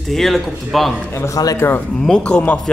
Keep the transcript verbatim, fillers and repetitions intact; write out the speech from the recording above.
Heerlijk op de bank en we gaan lekker Mocro Maffia.